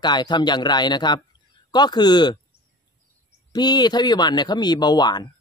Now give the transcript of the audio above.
กายทำอย่างไรนะครับ ก็คือ พี่ทวีวันเนี่ยเขามีเบาหวาน